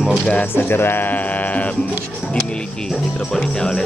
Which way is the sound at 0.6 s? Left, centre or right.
Left.